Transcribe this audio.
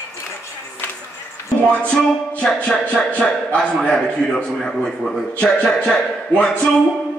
1, 2, check, check, check, check. I just want to have it queued up so we don't have to wait for it later. Check, check, check. 1, 2.